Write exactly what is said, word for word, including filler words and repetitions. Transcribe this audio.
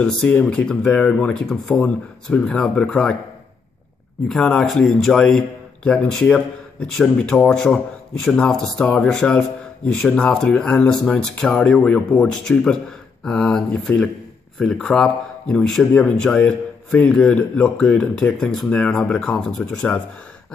The same. We keep them varied, we want to keep them fun so people can have a bit of crack. You can actually enjoy getting in shape. It shouldn't be torture. You shouldn't have to starve yourself. You shouldn't have to do endless amounts of cardio where you're bored stupid and you feel like, feel like crap. You know, you should be able to enjoy it, feel good, look good, and take things from there and have a bit of confidence with yourself.